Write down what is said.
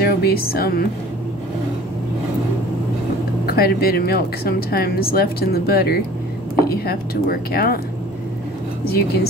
There will be quite a bit of milk sometimes left in the butter that you have to work out. As you can